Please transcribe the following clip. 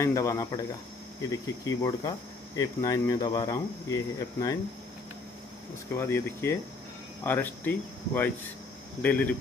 दबाना पड़ेगा। ये देखिए कीबोर्ड का F9 में दबा रहा हूँ, ये है F9। उसके बाद ये देखिए RST wise daily.